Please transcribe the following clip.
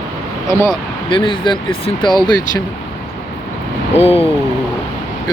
Ama denizden esinti aldığı için o.